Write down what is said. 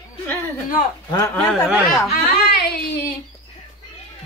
No. Ay. Ay.